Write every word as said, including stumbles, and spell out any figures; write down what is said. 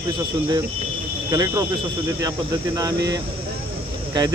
Office असून देत, collector office असू देत, या पद्धतीनं आम्ही कायदे.